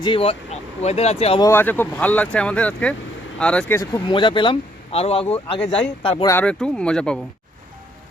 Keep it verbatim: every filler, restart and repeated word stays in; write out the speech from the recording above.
যে ওয়েদার আছে, আবহাওয়া আছে, খুব ভালো লাগছে আমাদের আজকে। আর আজকে এসে খুব মজা পেলাম। আরও আগে আগে যাই, তারপরে আরও একটু মজা পাবো।